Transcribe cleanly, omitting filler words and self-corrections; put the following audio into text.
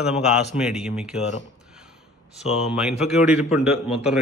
നമുക്ക് ആസ്മ അടിക്കും മിക്കവാറും. സോ മൈൻഫൊക്കെ ഇവിടെ ഇരിപ്പുണ്ട്, മൊത്തം.